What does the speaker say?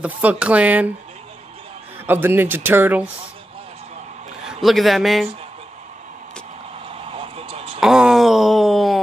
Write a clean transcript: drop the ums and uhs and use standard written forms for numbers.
The Foot Clan of the Ninja Turtles. Look at that, man. Oh.